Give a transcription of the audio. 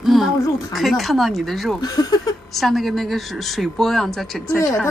把我肉弹的。可以看到你的肉，像那个水波一样在颤。对。